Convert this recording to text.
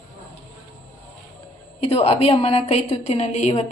ಇದು ಅಭಿ ಅಮ್ಮನ ಕೈ ತುತ್ತಿನಲ್ಲಿ ಇವತ್ತು.